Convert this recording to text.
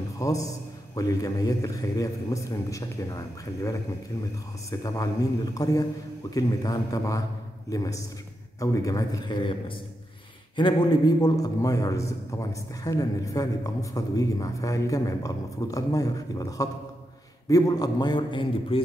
خاص وللجمعيات الخيرية في مصر بشكل عام. خلي بالك من كلمة خاص تابعة لمين؟ للقرية، وكلمة عام تابعة لمصر أو للجمعيات الخيرية بمصر. هنا بيقول لي people admires، طبعا استحالة إن الفعل يبقى مفرد ويجي مع فاعل جمع، يبقى المفروض admire، يبقى ده خطأ. People admire and praise.